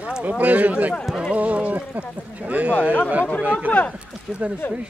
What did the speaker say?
Που πρέζετε.